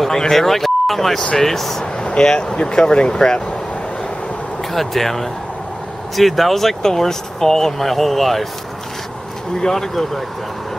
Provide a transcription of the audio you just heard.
Is there like on my face? Yeah, you're covered in crap. God damn it. Dude, that was like the worst fall of my whole life. We gotta go back down there.